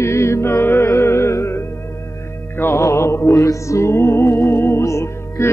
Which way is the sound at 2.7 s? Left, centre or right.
Left.